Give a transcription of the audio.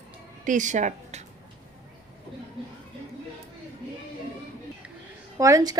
T shirt. Orange.